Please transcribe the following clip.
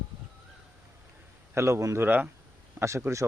Hello বন্ধুরা, আশা করি।